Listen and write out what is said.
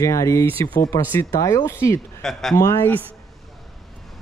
Engenharia, e se for para citar, eu cito. Mas.